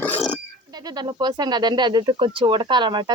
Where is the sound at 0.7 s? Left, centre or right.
Right.